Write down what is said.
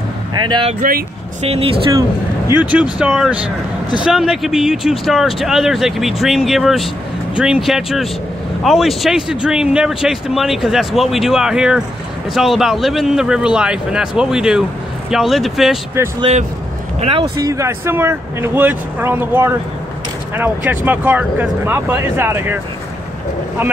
And great seeing these two YouTube stars. To some, they could be YouTube stars. To others, they could be dream givers, dream catchers. Always chase the dream, never chase the money, because that's what we do out here. It's all about living the river life, and that's what we do. Y'all live to fish, fish to live. And I will see you guys somewhere in the woods or on the water, and I will catch my cart because my butt is out of here.